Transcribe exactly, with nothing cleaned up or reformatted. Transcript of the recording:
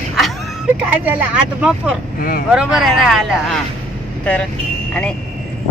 काय झालं? आदमापूर, बरोबर आहे ना? आलं. हा, तर आणि.